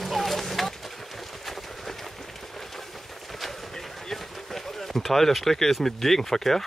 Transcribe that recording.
Ein Teil der Strecke ist mit Gegenverkehr.